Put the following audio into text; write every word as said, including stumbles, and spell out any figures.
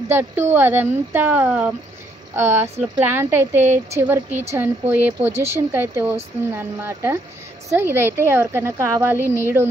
That అదంతా అసలు plant అయితే చివరికి చనిపోయే పొజిషన్కి అయితే వస్తుందన్నమాట. సో ఇదైతే ఎవరికైనా కావాలి, నీడ్.